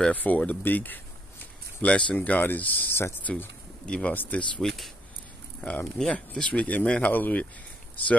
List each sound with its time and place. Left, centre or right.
0.1 s speech: left
2.1 s speech: left
3.3 s speech: centre
4.6 s speech: centre
5.6 s speech: centre